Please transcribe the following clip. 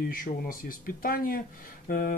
Еще у нас есть питание.